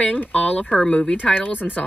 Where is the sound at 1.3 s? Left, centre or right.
Left.